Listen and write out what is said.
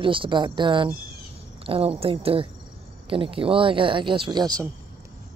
Just about done. I don't think they're gonna keep, well, I guess we got some.